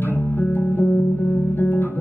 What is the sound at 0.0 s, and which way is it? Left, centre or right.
Music, left.